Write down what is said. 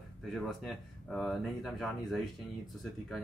Takže vlastně není tam žádný zajištění, co se týká.